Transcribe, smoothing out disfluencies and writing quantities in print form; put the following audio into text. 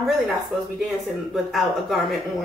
I'm really not supposed to be dancing without a garment on.